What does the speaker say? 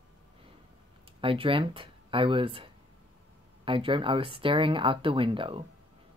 I dreamt I was staring out the window.